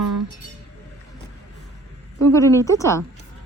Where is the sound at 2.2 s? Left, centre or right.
Centre.